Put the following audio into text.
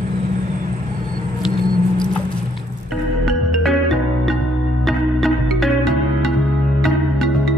(no speech)